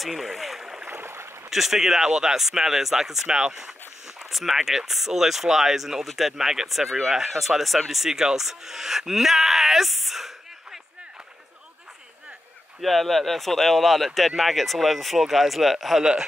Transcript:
Scenery. Just figured out what that smell is that I can smell. It's maggots, all those flies and all the dead maggots everywhere. That's why there's so many seagulls. Nice! Yeah, Chris, look, that's what all this is, look. Yeah, look, that's what they all are. Look, dead maggots all over the floor, guys. Look, look.